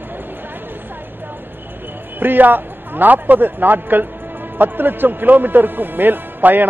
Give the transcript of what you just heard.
பிரியா, 40 நாட்கள் 10 லட்சம் கிலோமீட்டருக்கும் மேல் பயணம்.